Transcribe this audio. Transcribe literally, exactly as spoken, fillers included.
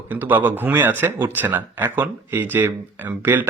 কিন্তু বাবা ঘুমিয়ে আছে, উঠছে না। এখন এই যে বেলটা।